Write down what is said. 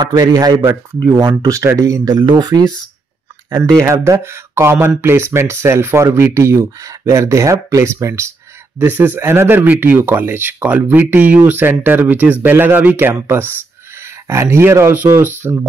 Very high, but you want to study in the low fees. And they have the common placement cell for VTU where they have placements. This is another VTU college called VTU Center, which is Belagavi campus. And here also